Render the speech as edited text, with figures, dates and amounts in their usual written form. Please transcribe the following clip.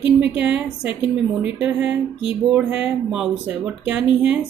Second में क्या है? सेकंड में मॉनिटर है, कीबोर्ड है, माउस है, बट क्या नहीं है?